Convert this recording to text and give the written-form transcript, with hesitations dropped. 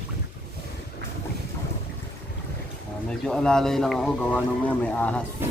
Medyo alalay lang ako, gawa nung may ahas.